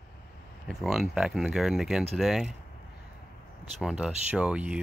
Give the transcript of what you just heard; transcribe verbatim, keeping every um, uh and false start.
Everyone, back in the garden again today. Just wanted to show you.